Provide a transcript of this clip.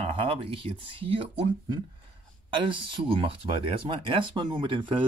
Habe ich jetzt hier unten alles zugemacht soweit erstmal. Erstmal nur mit den